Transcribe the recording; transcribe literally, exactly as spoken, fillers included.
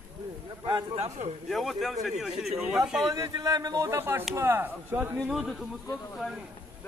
А, ты там был? Я вот там один вообще никого. Дополнительная минута пошла. Счет минуты, то мы сколько с вами?